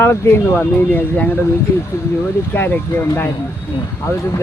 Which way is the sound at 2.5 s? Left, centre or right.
Left.